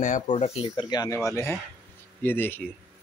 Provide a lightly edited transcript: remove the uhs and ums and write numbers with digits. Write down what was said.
नया प्रोडक्ट लेकर के आने वाले हैं। ये देखिए।